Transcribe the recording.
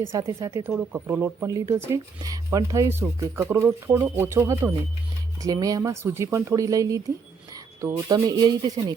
સાથે સાથે થોડો કકરો લોટ પણ લીધો છે. પણ થયું શું કે કકરો લોટ થોડો ઓછો હતો ને, એટલે મેં આમાં સૂજી પણ થોડી લઈ લીધી. તો તમે એ રીતે છે ને.